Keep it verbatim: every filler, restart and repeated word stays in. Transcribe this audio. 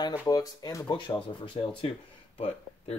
The books and the bookshelves are for sale too, but there's